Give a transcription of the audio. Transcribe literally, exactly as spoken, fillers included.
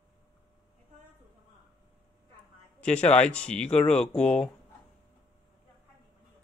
接下来起一个热锅。